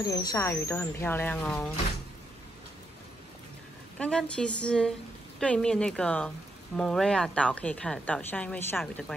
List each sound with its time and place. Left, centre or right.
0.0 s speech: centre
4.0 s a woman's voice: centre